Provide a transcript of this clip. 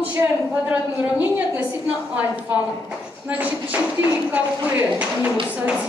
Получаем квадратное уравнение относительно альфа. Значит, 4КП минус 1.